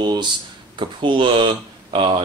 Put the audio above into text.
Kapula,